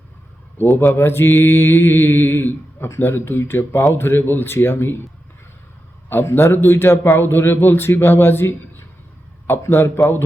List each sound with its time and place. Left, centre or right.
0.7 s mantra: left
6.1 s mantra: left